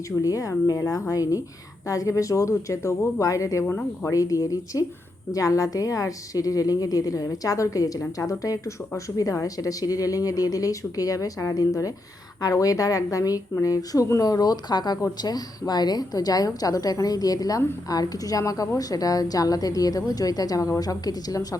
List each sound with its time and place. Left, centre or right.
0.2 s a woman's voice: left
3.7 s speech: left
4.1 s a woman's voice: left
15.2 s a woman's voice: left